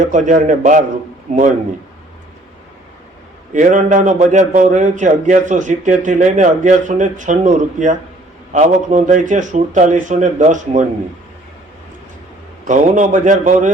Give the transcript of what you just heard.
1012 મણની. એરંડાનો બજાર ભાવ રહ્યો છે 1170થી લઈને 1196 રૂપિયા. આવક નોંધાઈ છે 4710 મણની. ઘઉંનો બજાર ભાવ રહ્યો.